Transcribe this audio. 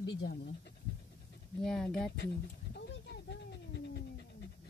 Video mo. Yeah, got you. Oh my God.